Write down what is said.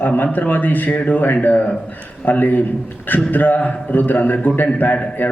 ಆ ಮಂತ್ರವಾದಿ shade and ಅಲ್ಲಿ ಕ್ಷುದ್ರ ರುದ್ರ, ಅಂದರೆ good and bad.